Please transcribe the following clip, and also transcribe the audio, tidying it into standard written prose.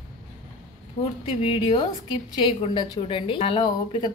పూర్తి video skip చేయకుండా చూడండి. చాలా ఓపిక.